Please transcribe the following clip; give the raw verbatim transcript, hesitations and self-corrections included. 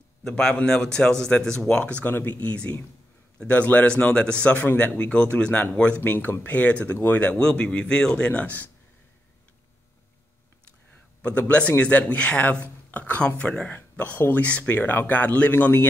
The Bible never tells us that this walk is gonna be easy. It does let us know that the suffering that we go through is not worth being compared to the glory that will be revealed in us. But the blessing is that we have a comforter, the Holy Spirit, our God living on the